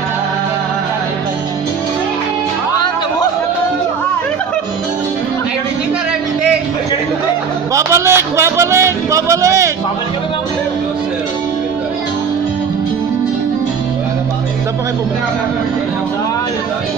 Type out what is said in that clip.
Everything na everything. Babalik! Babalik! Babalik! Babalik kami, ma'am. Saan pa kayo pumunta?